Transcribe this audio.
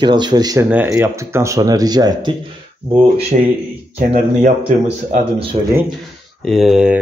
Alışverişlerini yaptıktan sonra rica ettik. Bu şey kenarını yaptığımız adını söyleyin.